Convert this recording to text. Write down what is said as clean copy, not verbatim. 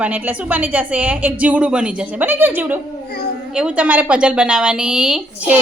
એટલે શું બની જશે? એક જીવડું બની જશે. બની ગયું જીવડું? એવું તમારે પઝલ બનાવવાની છે.